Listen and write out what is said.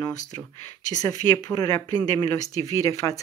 Nostru, ci să fie pururea plin de milostivire față